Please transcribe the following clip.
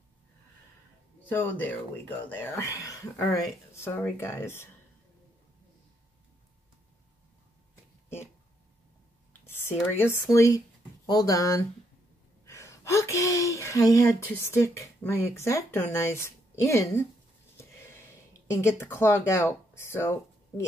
So there we go there. All right, sorry guys. Yeah. Seriously? Hold on. Okay, I had to stick my X-Acto knife in and get the clog out. So,